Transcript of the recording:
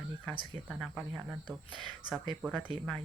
anīghā sukhī attānaṃ pariharantu. Sabbe puratthimāya